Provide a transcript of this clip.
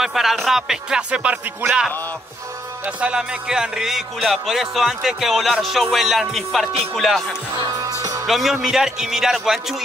Para el rap es clase particular. La sala me quedan ridícula, por eso antes que volar yo vuelan mis partículas. Lo mío es mirar y mirar, guanchu.